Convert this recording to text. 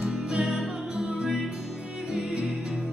Memory.